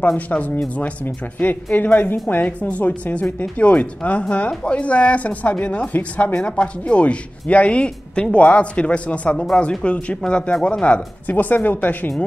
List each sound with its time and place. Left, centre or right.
0.3 s a woman's voice: left